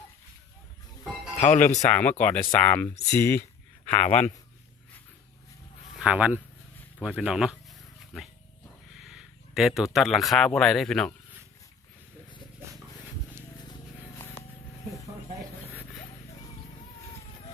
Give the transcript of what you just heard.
เฮาเริ่มสร้างมาก่อนได้ 3 4 5 วัน 5 วัน พ่อแม่พี่น้องเนาะ นี่ แต่ตัวตัดหลังคาบ่ได้เด้พี่น้อง